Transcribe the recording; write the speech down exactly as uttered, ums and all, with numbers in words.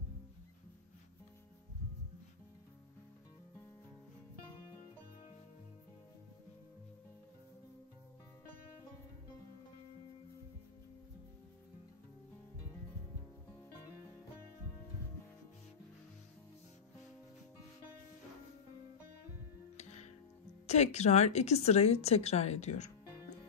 Tekrar iki sırayı tekrar ediyorum.